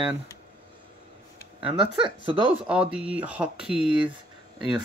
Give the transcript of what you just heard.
And that's it. So those are the hotkeys,